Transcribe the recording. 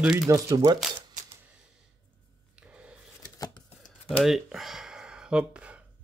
De hits dans cette boîte. Allez, hop.